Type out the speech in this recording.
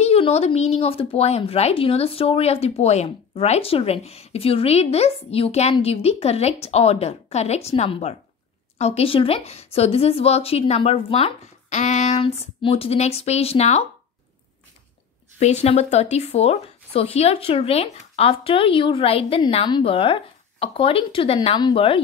You know the meaning of the poem, right? You know the story of the poem, right, children? If you read this, you can give the correct order, correct number. Okay, children. So this is worksheet number 1, and move to the next page now. Page number 34. So here, children, after you write the number, according to the number,